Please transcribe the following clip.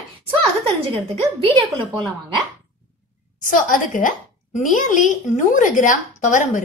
So அதை தெரிஞ்சுக்கிறதுக்கு வீடியோக்குள்ள போலாம் வாங்க. ஸோ அதுக்கு நியர்லி 100 கிராம் துவரம்பருப்பு.